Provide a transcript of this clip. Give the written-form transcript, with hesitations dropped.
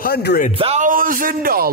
$100,000.